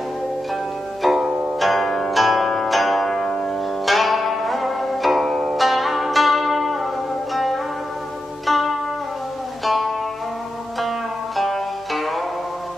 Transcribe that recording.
(no speech)